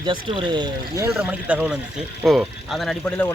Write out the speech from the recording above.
Just ஒரு 7:30 மணிக்கு தகவல் வந்துச்சு. ஓ. அதன் அடிப்படையில்.